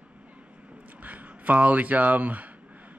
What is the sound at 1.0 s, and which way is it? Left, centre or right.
Speech, right.